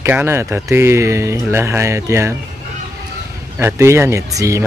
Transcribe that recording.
Cá nè, thà tư là hai tiền à, tư ya nhiệt gì mà.